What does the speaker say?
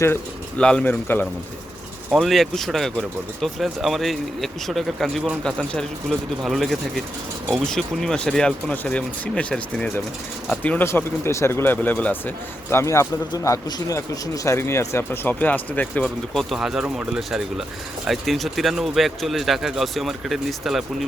লাল maroon colour মধ্যে only 2100 টাকা করে পড়বে। তো ফ্রেন্ডস, আমার এই 2100 টাকার কাঞ্জিবরম কাতান শাড়িগুলো যদি ভালো লেগে থাকে অবশ্যই পূর্ণিমা শাড়ি, আলপনা শাড়ি এবং সিমের শাড়িতে নিয়ে যাবেন। আর তিনটা শপে কিন্তু এই শাড়িগুলো অ্যাভেলেবেল আছে। তো আমি আপনাদের জন্য আকর্ষণীয় আকর্ষণীয় শাড়ি নিয়ে আসছি। আপনার শপে আসতে দেখতে পারবেন যে কত হাজারো মডেলের শাড়িগুলো। আর 393/41 ঢাকা গাউসিয়া মার্কেটের নিচতলা পূর্ণিমা।